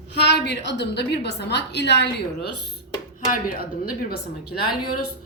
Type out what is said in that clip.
Her bir adımda bir basamak ilerliyoruz. Her bir adımda bir basamak ilerliyoruz.